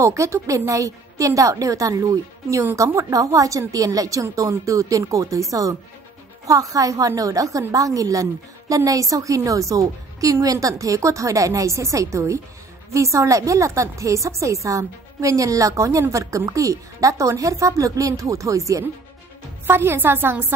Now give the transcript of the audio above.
Kết thúc đến nay, tiên đạo đều tàn lụi, nhưng có một đóa hoa chân tiên lại trường tồn từ tuyên cổ tới giờ. Hoa khai hoa nở đã gần 3.000 lần, lần này sau khi nở rộ, kỳ nguyên tận thế của thời đại này sẽ xảy tới. Vì sao lại biết là tận thế sắp xảy ra? Nguyên nhân là có nhân vật cấm kỵ đã tốn hết pháp lực liên thủ thôi diễn. Phát hiện ra rằng.